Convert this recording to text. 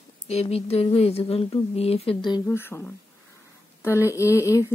এ বির দৈর্ঘ্য is equal to BF এর দৈর্ঘ্য সমান। তাহলে এ এফ।